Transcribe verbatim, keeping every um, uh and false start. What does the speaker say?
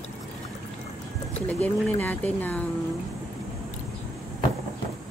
So, lagyan muna natin ng